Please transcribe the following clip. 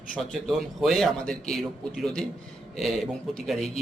সচেতন হয়ে আমাদেরকে এই রোগ প্রতিরোধে এবং প্রতিকারে এগিয়ে।